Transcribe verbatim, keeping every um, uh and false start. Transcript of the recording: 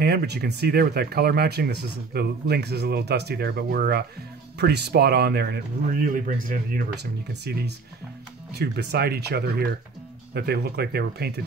Hand, but you can see there with that color matching, this is the Lynx is a little dusty there, but we're uh, pretty spot on there, and it really brings it into the universe. I mean, you can see these two beside each other here, that they look like they were painted.